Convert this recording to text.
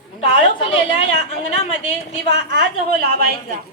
काळोखलेल्या या अंगणामध्ये दिवा आज हो लावायचा.